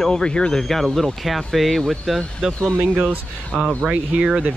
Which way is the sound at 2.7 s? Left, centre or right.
Right.